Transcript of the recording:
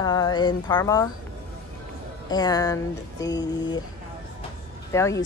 in Parma, and the Value